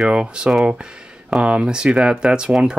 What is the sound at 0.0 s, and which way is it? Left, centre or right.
Speech, centre.